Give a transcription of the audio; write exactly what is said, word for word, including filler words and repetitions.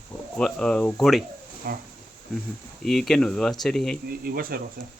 વ- અ, ઘોડી? હા. હમ હમ. એ કેનું વાછરી હે? એ વસેરો છે.